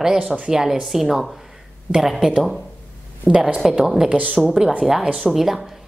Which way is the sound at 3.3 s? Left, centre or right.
Right.